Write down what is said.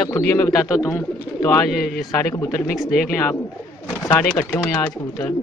खुडिया में बताता हूँ। तो आज ये सारे कबूतर मिक्स देख लें आप, सारे इकट्ठे हुए हैं आज कबूतर।